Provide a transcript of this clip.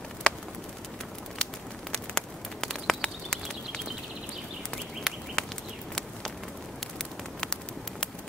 (no speech)